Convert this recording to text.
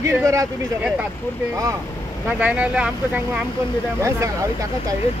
बेगीन करा तुमी सगळे. तात्पुरते ना जायना जाल्यार आमकां सांगू, आमकां दिता. हांवें ताका सायडीन.